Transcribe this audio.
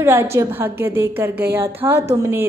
राज्य भाग्य देकर गया था, तुमने।